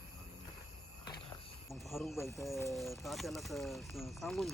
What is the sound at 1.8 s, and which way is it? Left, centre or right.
Speech, centre.